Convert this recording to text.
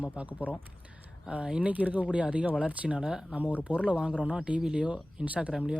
நம்ம பார்க்க போகிறோம். இன்றைக்கி இருக்கக்கூடிய அதிக வளர்ச்சினால் நம்ம ஒரு பொருளை வாங்குறோன்னா டிவிலேயோ இன்ஸ்டாகிராம்லேயோ.